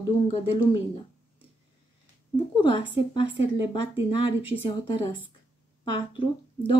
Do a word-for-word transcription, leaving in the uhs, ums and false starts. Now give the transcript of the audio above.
Dungă de lumină. Bucuroase, pasările bat din aripi și se hotărăsc. patru,